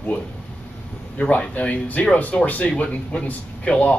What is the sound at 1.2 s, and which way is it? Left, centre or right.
Speech, left.